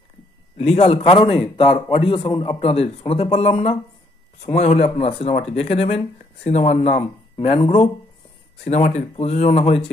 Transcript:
Legal কারণে তার audio sound আপনাদের শোনাতে পারলাম না। সময় হলে আপনারা সিনেমাটি দেখে নেবেন। সিনেমার নাম ম্যানগ্রোভ। সিনেমাটির প্রযোজনা হয়েছে।